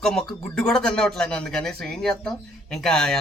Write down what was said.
ఒక్క మొక్క గుడ్డు కూడా తిన్నట్లే నన్ను కనీసం. ఏం చేస్తాం ఇంకా.